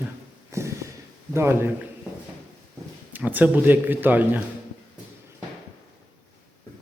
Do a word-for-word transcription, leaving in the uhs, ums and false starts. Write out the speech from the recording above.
Далі. А це буде як вітальня.